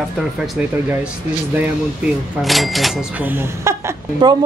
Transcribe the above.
After Effects later, guys. This is Diamond Peel, 500 pesos promo. Promo.